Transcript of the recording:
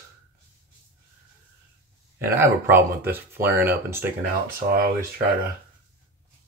And I have a problem with this flaring up and sticking out, so I always try to